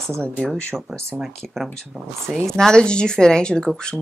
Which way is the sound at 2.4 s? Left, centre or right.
Centre.